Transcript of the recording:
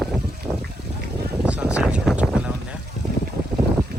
Sunset చూడొచ్చు, ఎలా ఉంది.